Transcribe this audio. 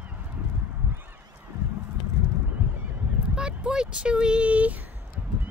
Bad boy Chewy.